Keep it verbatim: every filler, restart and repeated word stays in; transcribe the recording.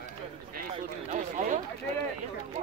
Is Benny still gonna do?